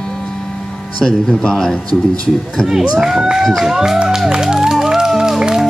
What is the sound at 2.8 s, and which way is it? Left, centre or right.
Speech, centre.